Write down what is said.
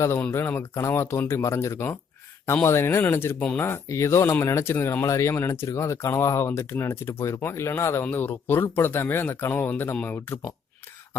ஒன்று நமக்கு கனவாக தோன்றி மறைஞ்சிருக்கும். நம்ம அதை என்ன நினச்சிருப்போம்னா, ஏதோ நம்ம நினச்சிருந்தோம், நம்மளை அறியாமல் நினச்சிருக்கோம், அது கனவாக வந்துட்டுன்னு நினச்சிட்டு போயிருப்போம். இல்லைன்னா அதை வந்து ஒரு பொருள்படுத்தாமே அந்த கனவை வந்து நம்ம விட்டுருப்போம்.